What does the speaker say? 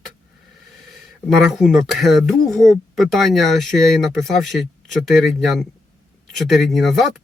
На рахунок другого питання, що я їй написав ще 4 дні назад.